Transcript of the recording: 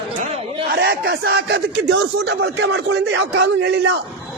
ಅರೆ, ಕಸ ಹಾಕೋದಕ್ಕೆ ದೇವ್ರ ಫೋಟೋ ಬಳಕೆ ಮಾಡ್ಕೊಳ್ಳಿ ಅಂತ ಯಾವ ಕಾನೂನು ಹೇಳಿಲ್ಲ.